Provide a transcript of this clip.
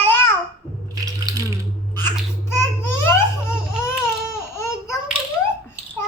একটা দিয়ে।